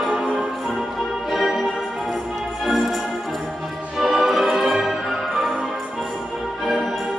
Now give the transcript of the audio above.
(no speech)